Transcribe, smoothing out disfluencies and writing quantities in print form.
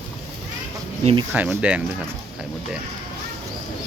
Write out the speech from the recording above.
นี่มีไข่มดแดงด้วยครับ ไข่มดแดง